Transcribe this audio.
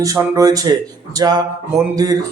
Mission রয়েছে, যা মন্দির।